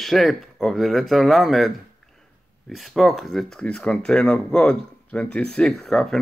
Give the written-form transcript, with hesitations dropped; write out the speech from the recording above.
Shape of the letter Lamed, we spoke that is contained of God, 26, Kaf.